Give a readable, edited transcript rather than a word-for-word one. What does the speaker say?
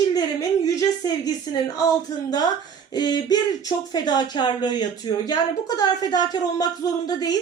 Dişillerimin yüce sevgisinin altında birçok fedakarlığı yatıyor. Yani bu kadar fedakar olmak zorunda değil.